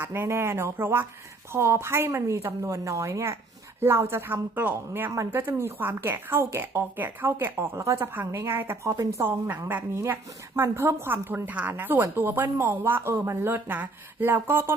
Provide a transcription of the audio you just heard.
แน่ๆเนาะเพราะว่าพอไพ่มันมีจำนวนน้อยเนี่ย เราจะทำกล่องเนี่ยมันก็จะมีความแกะเข้าแกะออกแกะเข้าแกะออกแล้วก็จะพังได้ง่าย แต่พอเป็นซองหนังแบบนี้เนี่ยมันเพิ่มความทนทานนะ ส่วนตัวเปิ้ลมองว่าเออมันเลิศนะ แล้วก็ต้น